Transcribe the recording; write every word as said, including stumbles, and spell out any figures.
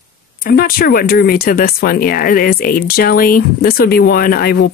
I'm not sure what drew me to this one. Yeah, it is a jelly. This would be one I will